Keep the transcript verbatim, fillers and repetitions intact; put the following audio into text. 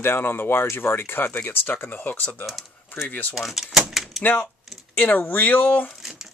Down on the wires you've already cut, they get stuck in the hooks of the previous one. Now, in a real